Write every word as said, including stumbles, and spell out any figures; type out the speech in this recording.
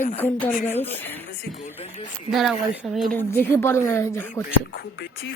এক ঘন্টার গাইস। দাঁড়াও গাইস, আমি এটা দেখে পরে দেখা করছি। খুব।